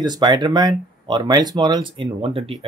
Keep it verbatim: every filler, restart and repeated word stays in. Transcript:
The Spider-Man or Miles Morales in one twenty.